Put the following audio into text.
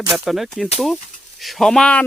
বেতনের, কিন্তু সমান।